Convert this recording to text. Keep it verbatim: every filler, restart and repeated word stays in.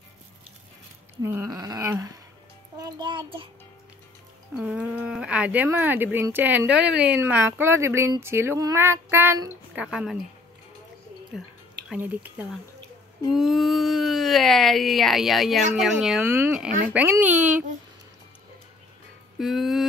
Nih. Ada aja. Uh, ada mah dibeliin cendol, dibeliin maklor, dibeliin cilung makan. Kakak mah nih. Tuh, makannya dikit doang. Uh, ya ya ya yam yam yam, enak banget nih. Uh.